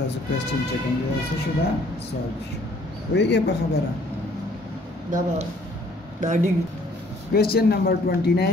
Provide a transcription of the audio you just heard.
تاسو question چې کوم دی څه شو؟ دا solve شو. پوهېږئ په خبره؟ دا به دا ډیګ. Question number 29.